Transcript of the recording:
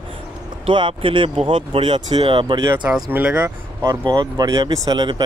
तो आपके लिए बहुत बढ़िया चांस मिलेगा और बहुत बढ़िया भी सैलरी।